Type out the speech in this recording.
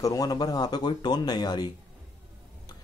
करूँगा नंबर, यहाँ पे कोई टोन नहीं आ रही।